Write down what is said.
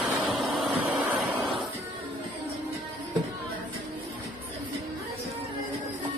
(no speech)